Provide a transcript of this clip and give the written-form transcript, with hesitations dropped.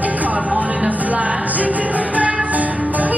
It caught on in a flash.